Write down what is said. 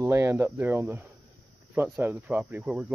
Land up there on the front side of the property where we're